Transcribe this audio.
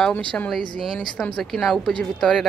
Me chamo Leisiene, estamos aqui na UPA de Vitória da